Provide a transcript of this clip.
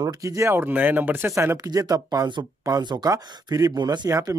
कीजिए और नए नंबर से साइनअप कीजिए, तब 500 500 का फ्री बोनस यहाँ पे।